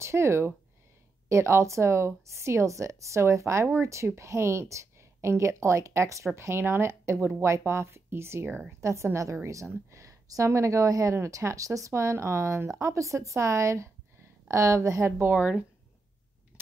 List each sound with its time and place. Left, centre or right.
0.0 s a woman's voice: right
15.3 s speech: centre